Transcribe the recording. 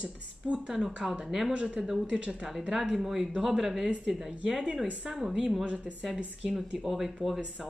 Sputano, kao da ne možete da utičete, ali dragi moji, dobra vest je da jedino i samo vi možete sebi skinuti ovaj povez sa